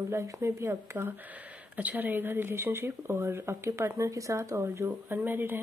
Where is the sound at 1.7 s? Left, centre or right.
Right.